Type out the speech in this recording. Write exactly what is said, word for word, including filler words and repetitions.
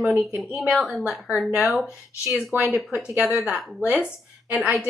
Monique an email and let her know she is going to put together that list. And I did.